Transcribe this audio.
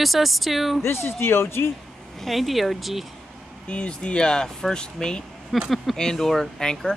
Introduce us to... This is Diogi. Hey, Diogi. He's the first mate and or anchor.